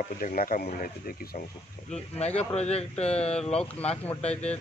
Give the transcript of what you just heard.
Project नाका म्हणलें तेजें कितें सांगूंक सोदता? मेगा प्रोजेक्ट लोक नाका म्हणटाय ते.